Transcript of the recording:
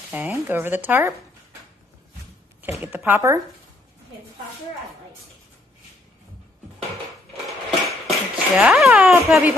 Okay, go over the tarp. Okay, get the popper. Okay, the popper I like. Good job, puppy.